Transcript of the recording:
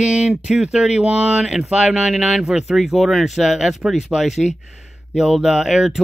231 and $5.99 for a 3/4 inch set. That's pretty spicy. The old Airtool.